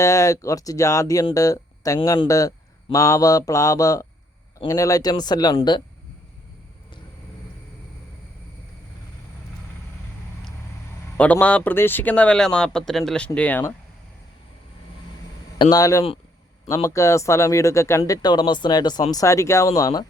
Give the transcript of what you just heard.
കുറച്ച് ജാതിയുണ്ട്, തെങ്ങുണ്ട്, മാവ്, പ്ലാവ്, അങ്ങനെയുള്ള ഐറ്റംസ് എല്ലാം ഉണ്ട്. ഉടമ പ്രതീക്ഷിക്കുന്ന വില 42 ലക്ഷം രൂപയാണ്. എന്നാലും നമുക്ക് സ്ഥലം വീടൊക്കെ കണ്ടിട്ട് ഉടമസ്ഥനായിട്ട് സംസാരിക്കാവുന്നതാണ്.